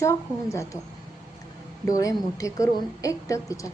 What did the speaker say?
Shock होऊन जातो. डोळे मोठे करून एकटक तिच्या.